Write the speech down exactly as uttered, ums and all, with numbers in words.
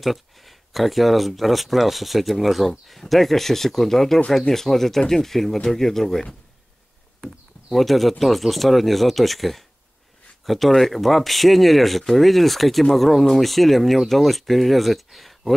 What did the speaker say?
Этот, как я расправился с этим ножом. Дай-ка еще секунду, а вдруг одни смотрят один фильм, а другие другой. Вот этот нож с двусторонней заточкой, который вообще не режет. Вы видели, с каким огромным усилием мне удалось перерезать вот.